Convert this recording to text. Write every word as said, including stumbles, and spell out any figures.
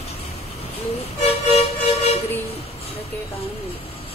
Blue, green ഇതൊക്കെ കാണുന്നുള്ളൂ.